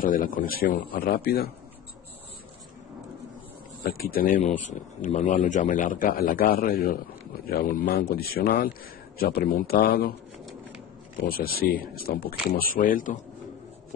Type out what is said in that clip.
De la conexión rápida. Aquí tenemos, el manual lo llama el agarre, yo lo llamo el mango adicional, ya premontado. Entonces así está un poquito más suelto.